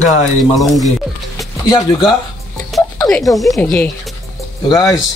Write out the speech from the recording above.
Guys, malunggay. Ihap juga. Okay, dong, okay. So guys.